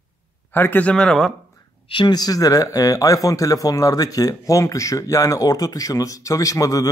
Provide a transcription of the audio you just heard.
Herkese merhaba. Şimdi sizlere iPhone telefonlardaki home tuşu, yani orta tuşunuz çalışmadığı